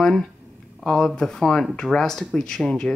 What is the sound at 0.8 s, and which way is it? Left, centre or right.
Speech, centre.